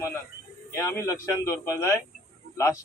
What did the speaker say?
हें आमी लक्षांत दवरपा जाय. लास्ट.